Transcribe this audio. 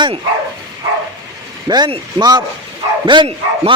เบนหมอบ เบนหม